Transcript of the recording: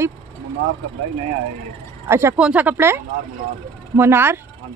मुनार कपड़ा ही नया है ये। अच्छा, कौन सा कपड़ा है? मुनार। मुनार।